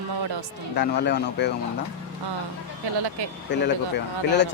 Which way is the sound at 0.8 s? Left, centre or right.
Centre.